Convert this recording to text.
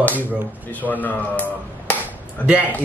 About you, bro? This one, That.